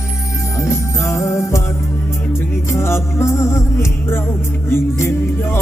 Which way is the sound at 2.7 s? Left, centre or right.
Left.